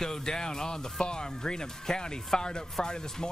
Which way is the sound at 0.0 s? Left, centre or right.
Left.